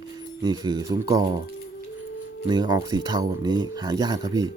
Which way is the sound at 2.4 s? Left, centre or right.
Centre.